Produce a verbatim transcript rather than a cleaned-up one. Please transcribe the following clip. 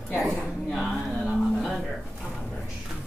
Yeah, yeah, I don't have it. Under. I'm under.